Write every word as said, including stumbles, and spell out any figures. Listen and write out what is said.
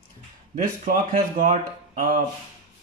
This clock has got a